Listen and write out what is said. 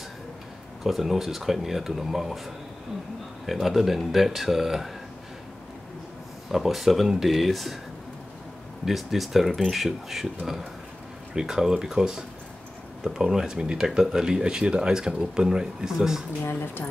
Because the nose is quite near to the mouth. And other than that, about 7 days, this terrapin should recover because the problem has been detected early. Actually, the eyes can open, right? It's just Yeah, left eye.